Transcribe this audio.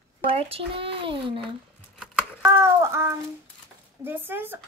49. Oh, this is